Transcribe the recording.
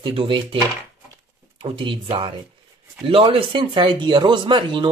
Dovete utilizzare. L'olio essenziale di rosmarino.